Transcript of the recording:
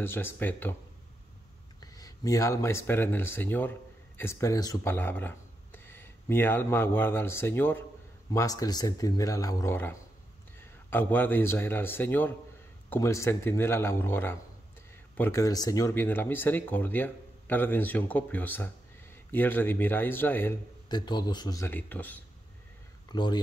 Respeto. Mi alma espera en el Señor, espera en su palabra. Mi alma aguarda al Señor más que el centinela a la aurora. Aguarda Israel al Señor como el centinela a la aurora, porque del Señor viene la misericordia, la redención copiosa, y Él redimirá a Israel de todos sus delitos. Gloria.